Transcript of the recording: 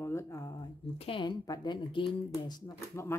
Wallet, you can, but then again, there's not much.